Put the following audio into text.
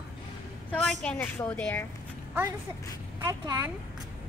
So I cannot go there. I can.